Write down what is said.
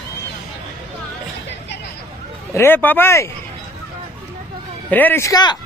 రే బాబాయ్, రే రిష్కా.